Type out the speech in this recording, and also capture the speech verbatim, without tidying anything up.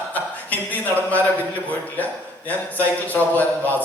ഹിന്ദി നടന്മാരെ പിന്നിൽ പോയിട്ടില്ല. ഞാൻ സൈക്കിൾ ഷോപ്പുകാരൻ.